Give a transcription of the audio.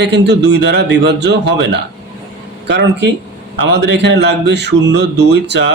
কিন্তু 2 দ্বারা বিভাজ্য হবে না। কারণ কি, আমাদের এখানে লাগবে 0, 2, 4।